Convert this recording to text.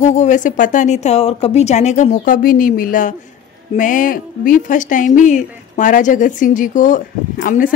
को वैसे पता नहीं था और कभी जाने का मौका भी नहीं मिला। मैं भी फर्स्ट टाइम ही महाराजा गज सिंह जी को आमने।